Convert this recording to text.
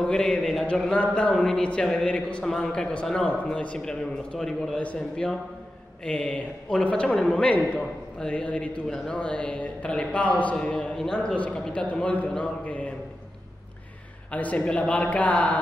Progrede la giornata uno inizia a vedere cosa manca e cosa no. Noi sempre abbiamo uno storyboard, ad esempio, o lo facciamo nel momento addirittura, no? Tra le pause, in Antlos è capitato molto, no? Che ad esempio la barca